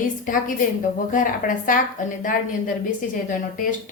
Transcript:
Dish ઢાંકી દઈએ તો વઘાર આપણા શાક અને દાળની અંદર બેસી જાય તો એનો ટેસ્ટ.